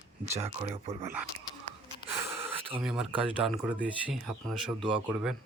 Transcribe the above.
যা করে ওপরবেলা। তো আমি আমার কাজ ডান করে দিয়েছি, আপনারা সব দোয়া করবেন।